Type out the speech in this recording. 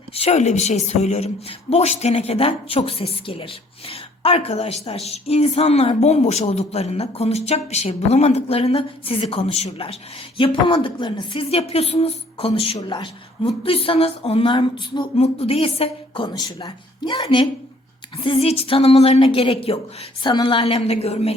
Şöyle bir şey söylüyorum. Boş tenekeden çok ses gelir. Arkadaşlar, insanlar bomboş olduklarında, konuşacak bir şey bulamadıklarında sizi konuşurlar. Yapamadıklarını siz yapıyorsunuz, konuşurlar. Mutluysanız onlar mutlu, mutlu değilse konuşurlar. Yani sizi hiç tanımalarına gerek yok. Sanal alemde görmeleri.